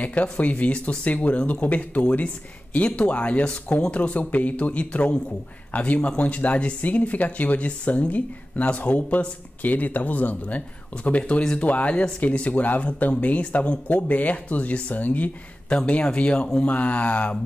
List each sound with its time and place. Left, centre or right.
0.0 s speech: left